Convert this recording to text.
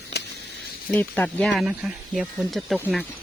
รีบตัดหญ้านะคะ เดี๋ยวฝนจะตกหนัก